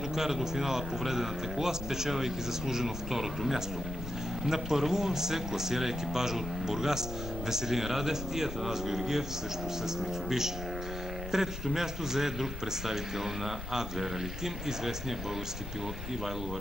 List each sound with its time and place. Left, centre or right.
0.1 s speech: centre